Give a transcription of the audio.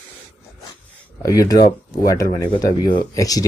अब यो drop water भनेको त अब यो एक्सिडेन्ट।